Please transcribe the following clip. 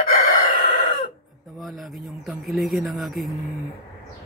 At nawa lagi niyong tangkilikin ang aking